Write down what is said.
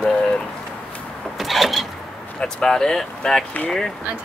Then that's about it back here.